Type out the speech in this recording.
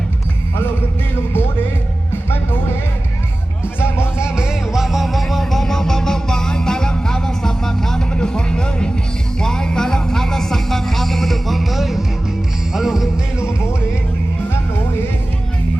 ฮัลโหลคิตตี้ลูกหมูดีแม่หนูดี แซ่บแซ่เบว้าวว้าวว้าวว้าวว้าวว้าวว้าววายตายแล้วขาแล้วสับมาขาแล้วมาดูของเลยวายตายแล้วขาแล้วสับมาขาแล้วมาดูของเลย ฮัลโหลคิตตี้ลูกหมูดีแม่หนูดี